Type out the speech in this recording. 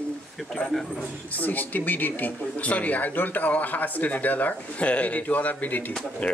60 BDT. Sorry, I don't ask the dollar. BDT, other BDT.